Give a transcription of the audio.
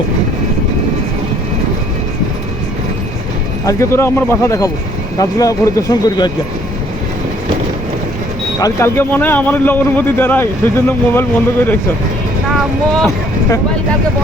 আজকে তোরা আমার বাসা দেখাবো, গাছগুলো পরিদর্শন করবি আজকে। কালকে মনে হয় আমার অনুমতি দেয়, সেই জন্য মোবাইল বন্ধ করে রাখছ। না, মোবাইল কালকে।